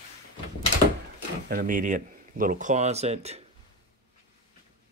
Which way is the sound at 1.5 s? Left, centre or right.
Right.